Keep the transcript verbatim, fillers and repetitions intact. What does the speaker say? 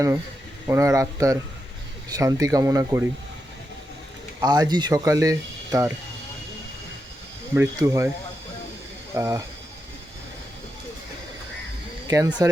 ওনার আত্মার শান্তি কামনা করি। আজই সকালে তার মৃত্যু হয় ক্যান্সারে।